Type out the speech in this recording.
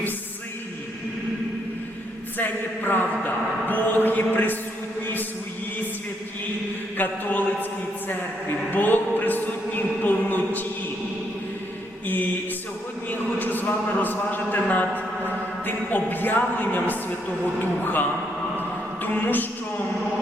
В силі. Це є правда. Бог є присутній в своїй святій католицькій церкві. Бог присутній в повноті. І сьогодні я хочу з вами розважити над тим об'явленням Святого Духа, тому що